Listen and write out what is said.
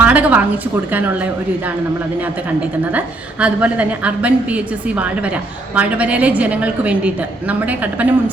വാടക വാങ്ങിച്ചു കൊടുക്കാനുള്ള ഒരു ഇതാണ് നമ്മൾ അതിനകത്ത് കണ്ടേക്കുന്നത്. അതുപോലെ തന്നെ urban PHC വാഴവരയിലെ ജനങ്ങൾക്ക് വേണ്ടിയിട്ട് നമ്മുടെ കട്ടപ്പന.